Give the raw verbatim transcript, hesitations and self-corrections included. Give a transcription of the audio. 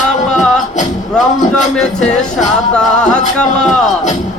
রং জমেছে সাদা কালা।